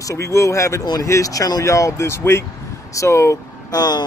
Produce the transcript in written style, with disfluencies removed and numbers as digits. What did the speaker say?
So we will have it on his channel, y'all, this week. So.